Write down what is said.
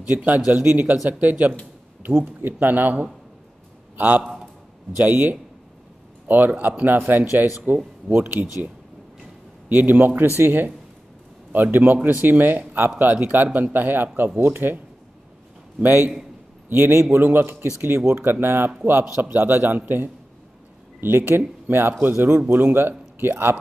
जितना जल्दी निकल सकते हैं, जब धूप इतना ना हो, आप जाइए और अपना फ्रेंचाइज को वोट कीजिए। ये डेमोक्रेसी है और डेमोक्रेसी में आपका अधिकार बनता है, आपका वोट है। मैं ये नहीं बोलूँगा कि किसके लिए वोट करना है आपको, आप सब ज़्यादा जानते हैं, लेकिन मैं आपको ज़रूर बोलूँगा कि आप।